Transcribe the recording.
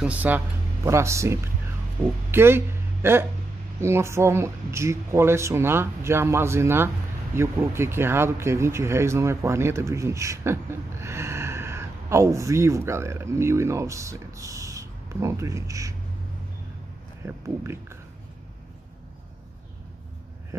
Descansar para sempre, ok? É uma forma de colecionar, de armazenar. E eu coloquei aqui errado, que é 20 réis, não é 40, viu, gente? Ao vivo, galera, 1900. Pronto, gente. República.